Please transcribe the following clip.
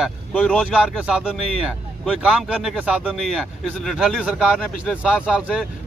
कोई रोजगार के साधन नहीं है, कोई काम करने के साधन नहीं है। इस निठल्ली सरकार ने पिछले 7 साल से।